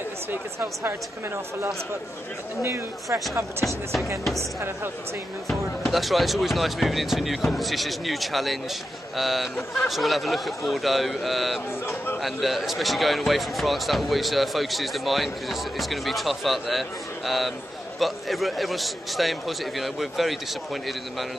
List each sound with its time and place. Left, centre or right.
0.3 s speech: right
3.6 s speech: centre
4.4 s speech: right
5.5 s speech: centre
11.8 s speech: left
12.2 s speech: centre